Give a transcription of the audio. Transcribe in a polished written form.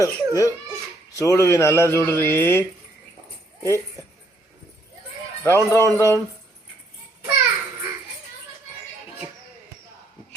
చూడు వీని అల్లరి చూడు రీ. Round round round.